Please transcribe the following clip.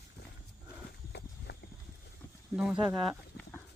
농사가.